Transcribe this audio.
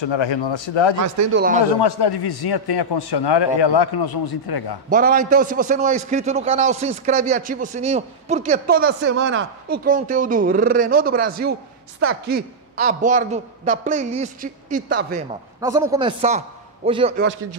Concessionária Renault na cidade. Mas tem do lado. Mas uma cidade vizinha tem a concessionária. Top. E é lá que nós vamos entregar. Bora lá então, se você não é inscrito no canal, se inscreve e ativa o sininho, porque toda semana o conteúdo Renault do Brasil está aqui a bordo da playlist Itavema. Nós vamos começar, hoje eu acho que a gente